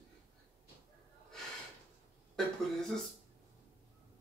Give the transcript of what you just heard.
É por essas.